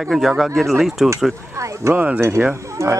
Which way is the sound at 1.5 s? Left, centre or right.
Right.